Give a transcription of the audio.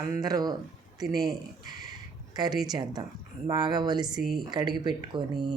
అందరూ తినే కర్రీ చేద్దాం. బాగా ఒలిసి కడిగి పెట్టుకొని.